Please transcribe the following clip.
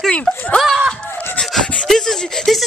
Cream. Ah! This is.